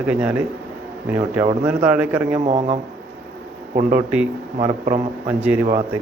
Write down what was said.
കഴിഞ്ഞാൽ മിനി ഊട്ടി. അവിടെ നിന്ന് താഴേക്ക് ഇറങ്ങിയ മോങ്ങം, കൊണ്ടോട്ടി, മലപ്പുറം, മഞ്ചേരി ഭാഗത്തേക്ക്.